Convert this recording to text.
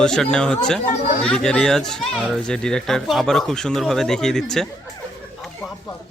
Shot নেওয়া হচ্ছে, এদিকে রিয়াজ আর ওই যে ডিরেক্টর আবারও খুব সুন্দরভাবে দেখিয়ে দিচ্ছে।